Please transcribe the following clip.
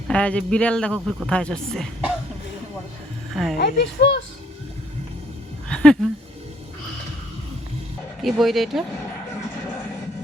হ্যাঁ, যে বিড়াল দেখো কোথায় চড়ছে। হ্যাঁ, কি বই রে এটা?